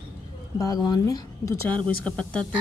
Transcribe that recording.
बागवान में दो चार गो इसका पत्ता।